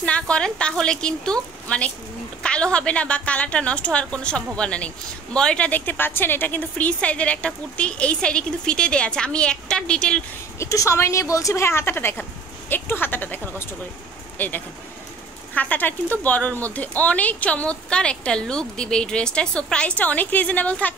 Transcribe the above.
না করেন তাহলে কিন্তু মানে কালো হবে না বা কালারটা নষ্ট হওয়ার কোনো সম্ভাবনা নেই। বডিটা দেখতে পাচ্ছেন, এটা কিন্তু ফ্রি সাইজের একটা কুর্তি, এই সাইডে কিন্তু ফিতে দেওয়া আছে। আমি একটা ডিটেল একটু সময় নিয়ে বলছি ভাই, হাতাটা দেখান, একটু হাতাটা দেখান কষ্ট করে। এই দেখেন হাতাটা কিন্তু বড়র মধ্যে অনেক চমৎকার একটা লুক দিবে এই ড্রেসটা। সো প্রাইসটা অনেক রিজনেবল থাকছে।